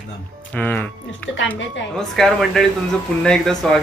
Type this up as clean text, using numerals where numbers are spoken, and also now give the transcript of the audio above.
नुसतं कांद्याचं आहे. नमस्कार मंडळी, तुमचं पुन्हा एकदा स्वागत.